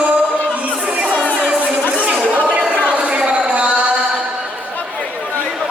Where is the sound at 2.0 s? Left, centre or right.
Right.